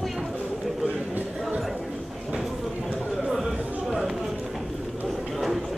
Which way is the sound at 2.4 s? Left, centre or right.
Centre.